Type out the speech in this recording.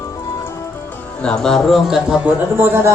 นะมาร่วมกันทำบุญอนุโมทนา